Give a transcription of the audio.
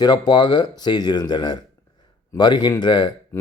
சிறப்பாக செய்திருந்தனர். வருகின்ற.